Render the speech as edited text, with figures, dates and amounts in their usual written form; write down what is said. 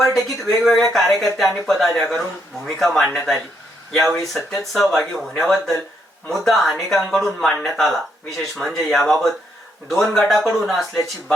बैठकीत वेगवेगळ्या कार्यकर्ते आणि पदाधिकाऱ्यांकडून भूमिका मांडण्यात आली. यावेळी सत्तेत सहभागी होण्याबद्दल मुद्दा अनेकांकडून मांडण्यात आला. विशेष म्हणजे याबाबत दोन गटाकडून असल्याची.